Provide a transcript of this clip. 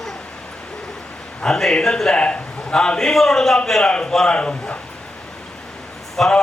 அந்த எண்ணத்துல நான் வீமனோடு தான் போராடுவேன்.